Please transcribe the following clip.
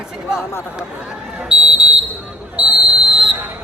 মাথা খারাপ।